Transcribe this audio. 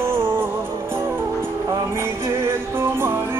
আমি যে তোমার।